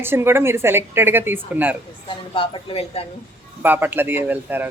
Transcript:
Collection కూడా మీరు సెలెక్టెడ్గా తీసుకున్నారు. వస్తానండి, బాపట్ల వెళ్తాను. బాపట్లది వెళ్తారు.